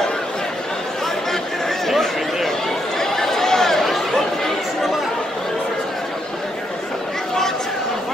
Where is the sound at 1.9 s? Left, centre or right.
Centre.